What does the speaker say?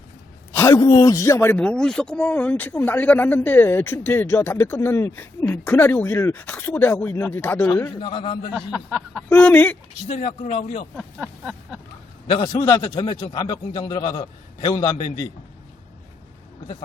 아이고, 이 양반이 모르고 있었구먼. 지금 난리가 났는데 준태 저 담배 끊는 그날이 오기를 학수고대하고 있는데 다들. 정신 나간 사람들이지. 음이. 지들이나 끊으라 우리요. 내가 20살 때 전매청 담배 공장 들어가서 배운 담배인데 그때.